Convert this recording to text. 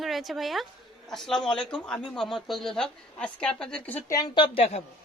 রয়েছে ভাইয়া। আসসালামু আলাইকুম, আমি মোহাম্মদ ফজলুল হক। আজকে আপনাদের কিছু ট্যাঙ্ক টপ দেখাবো।